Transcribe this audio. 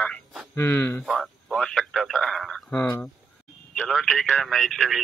पहुंच सकता था। हाँ। चलो ठीक है, मैं इसे भी।